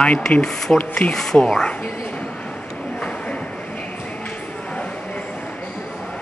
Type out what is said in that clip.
1944.